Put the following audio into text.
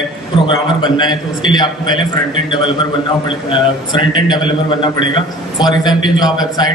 Programmer बनना है तो उसके लिए आपको पहले front end developer बनना पड़ेगा। फॉर एग्जांपल जो आप वेबसाइट।